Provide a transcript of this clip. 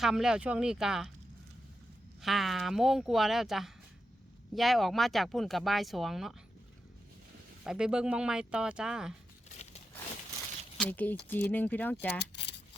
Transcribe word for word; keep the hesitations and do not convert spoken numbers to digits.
ค่ำแล้วช่วงนี้กะ ห้าโมงกว่าแล้วจ้ะ ยายออกมาจากพุ่นกับบ่ายสองเนาะ ไปไปเบิ้งมองไม้ต่อจ้า นี่ก็อีกจีหนึ่งพี่น้องจ้า